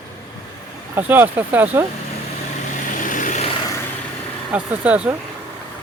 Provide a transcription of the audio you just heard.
আসো, আস্তে আস্তে আসো, আস্তে আস্তে আসো।